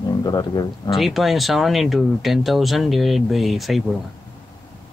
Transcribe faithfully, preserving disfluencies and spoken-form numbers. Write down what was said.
எங்கடா இருக்குது? Three point seven into ten thousand divided by five போடுங்க.